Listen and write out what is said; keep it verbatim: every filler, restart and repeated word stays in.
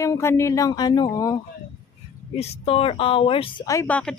Yung kanilang ano oh, store hours. Ay, bakit?